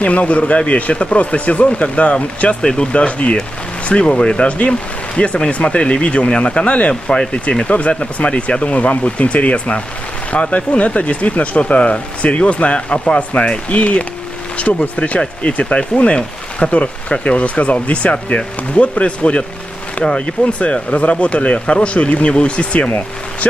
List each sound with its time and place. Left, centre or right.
0.0 s speech: left
20.1 s speech: centre
20.5 s speech: left